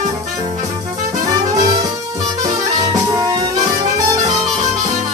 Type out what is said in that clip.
(no speech)